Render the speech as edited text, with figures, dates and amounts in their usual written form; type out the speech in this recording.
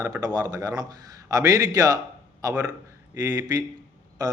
പ്രധാനപ്പെട്ട വാർത്ത. കാരണം അമേരിക്ക അവർ ഈ